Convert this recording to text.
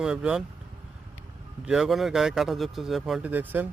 everyone, ড্রাগনের গায়ে কাঁটাযুক্ত যে ফলটি দেখছেন,